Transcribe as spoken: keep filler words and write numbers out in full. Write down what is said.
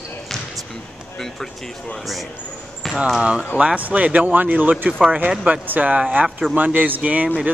It's been, been pretty key for us. Great. Uh, lastly, I don't want you to look too far ahead, but uh, after Monday's game, it is.